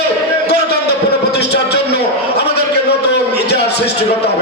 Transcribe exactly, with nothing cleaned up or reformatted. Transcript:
গণতন্ত্র পুনঃপ্রতিষ্ঠার জন্য আমাদেরকে নতুন ইতিহাস সৃষ্টি করতে হবে।